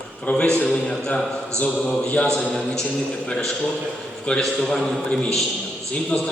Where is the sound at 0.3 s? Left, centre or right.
Left.